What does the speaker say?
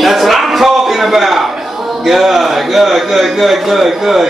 That's what I'm talking about. Good, good, good, good, good, good.